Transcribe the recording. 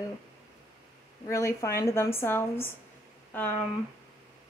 Really find themselves.